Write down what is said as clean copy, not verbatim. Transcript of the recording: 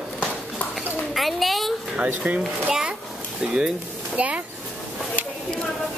And then? Ice cream? Yeah. Is it good? Yeah.